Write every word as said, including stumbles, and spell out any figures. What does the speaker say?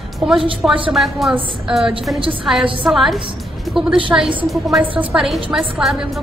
Como a gente pode trabalhar com as uh, diferentes raias de salários e como deixar isso um pouco mais transparente, mais claro dentro da